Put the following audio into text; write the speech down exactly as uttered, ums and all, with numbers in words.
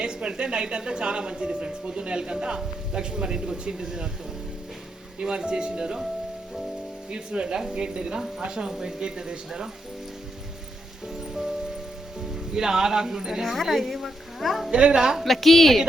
వేసి పెడితే నైట్ అంతా చాలా మంచిది ఫ్రెండ్స్. పొద్దున్న వెళ్ళకంతా లక్ష్మి మన ఇంటికి వచ్చి ఉంటుంది అర్థం. ఈ మాది చేసినారు. గేట్ చూడండి, గేట్ దగ్గర ఆశ్రమం పోయిన గేట్ దగ్గర వేసినారు. ఇక్కడ ఆరాకులు. జరగరా. లక్కీ.